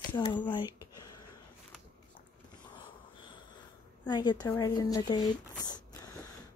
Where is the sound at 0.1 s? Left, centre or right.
Centre.